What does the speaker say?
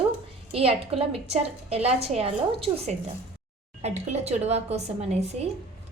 ఈ అటుకుల మిక్చర్ ఎలా చేయాలో చూసేద్దాం. అటుకుల చుడువా కోసం అనేసి.